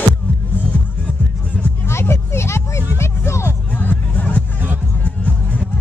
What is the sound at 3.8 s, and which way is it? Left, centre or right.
Music, left.